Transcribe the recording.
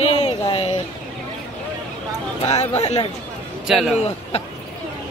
गए, bye bye. चलो।